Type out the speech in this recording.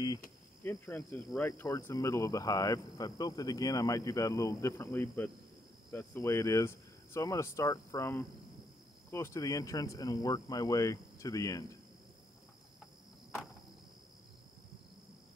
The entrance is right towards the middle of the hive. If I built it again, I might do that a little differently, but that's the way it is. So I'm going to start from close to the entrance and work my way to the end.